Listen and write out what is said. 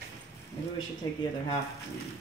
Maybe we should take the other half.